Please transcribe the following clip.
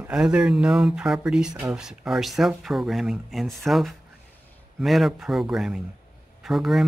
Other known properties are self-programming and self-metaprogramming.